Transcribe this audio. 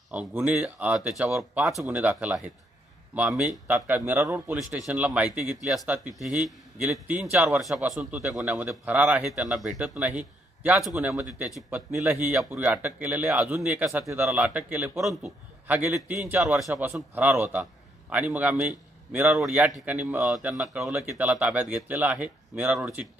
गुन्हे त्याच्यावर 5 गुन्हे दाखल आहेत. मग आम्ही तात्काळ मीरा रोड पोलीस स्टेशनला माहिती घेतली असता तिथेही गेले 3-4 वर्षापासून तो त्या गुन्ह्यामध्ये फरार आहे, त्यांना भेटत नाही. त्याच गुन्ह्यामध्ये त्याची पत्नीलाही यापूर्वी अटक केलेली आहे, अजून एका साथीदाराला अटक केले, परंतु हा गेले 3-4 वर्षापासून फरार होता. आणि मग आम्ही मीरा रोड या ठिकाणी त्यांना कळवलं की त्याला ताब्यात घेतलेलं आहे. मीरा रोडची